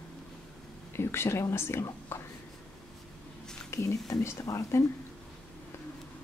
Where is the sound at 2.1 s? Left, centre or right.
Left.